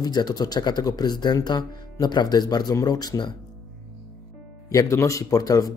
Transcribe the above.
Widza to, co czeka tego prezydenta, naprawdę jest bardzo mroczne. Jak donosi portal w